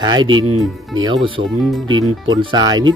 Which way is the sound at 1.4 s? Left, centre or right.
Right.